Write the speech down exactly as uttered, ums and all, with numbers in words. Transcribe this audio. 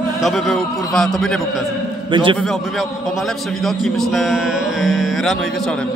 To by był, kurwa, to by nie był prezent. Będzie- To by, on by miał, on ma lepsze widoki, myślę, e, rano i wieczorem.